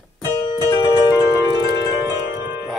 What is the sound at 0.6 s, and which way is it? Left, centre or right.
Music, left.